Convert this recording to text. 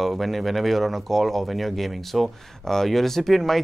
whenever you're on a call or when you're gaming. So your recipient might